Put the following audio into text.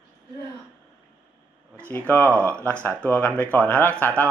โอเคก็รักษาตัวกันไปก่อนนะรักษาตาม